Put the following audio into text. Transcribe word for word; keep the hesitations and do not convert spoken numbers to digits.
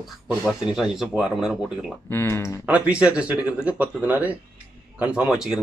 ஒரு பத்து நிமிஷம் அஞ்சு நிமிஷம் போ அரை மணி நேரம் போட்டுக்கலாம். ம். ஆனால் பிசிஆர் டெஸ்ட் எடுக்கிறதுக்கு பத்து தினாரு கன்ஃபார்மாக வச்சுக்கிறேங்க.